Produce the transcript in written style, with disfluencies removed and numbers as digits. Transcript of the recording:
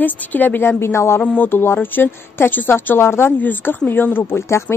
Tez tikilə bilən binaların modulları üçün təchizatçılardan 140 milyon rubl, təxminən.